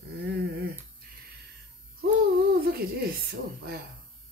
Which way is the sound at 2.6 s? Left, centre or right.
Right.